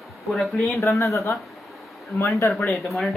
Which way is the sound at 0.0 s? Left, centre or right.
Centre.